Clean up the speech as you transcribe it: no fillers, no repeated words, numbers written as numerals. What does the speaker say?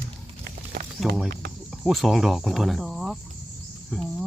จงไว้โอ้สองดอกคนตัวนั้น สองดอกอ๋อ